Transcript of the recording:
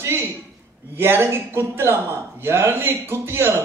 இறங்கி குத்தலாமா? இறங்கி குத்தியால.